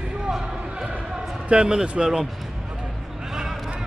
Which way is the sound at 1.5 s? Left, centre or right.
Right.